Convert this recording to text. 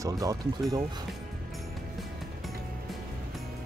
Soldatenfriedhof.